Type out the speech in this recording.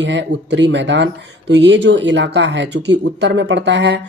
है उत्तरी मैदान। तो ये जो इलाका है चूंकि उत्तर में पड़ता है।